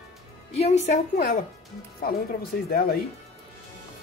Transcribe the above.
E eu encerro com ela, falando pra vocês dela aí.